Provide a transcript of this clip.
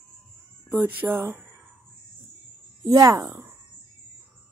But, yeah.